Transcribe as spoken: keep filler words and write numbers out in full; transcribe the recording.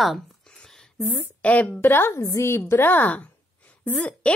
Z ebra, zebra. Z.